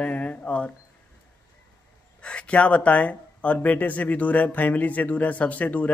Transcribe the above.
हैं और क्या बताएं, और बेटे से भी दूर है, फैमिली से दूर है, सबसे दूर है।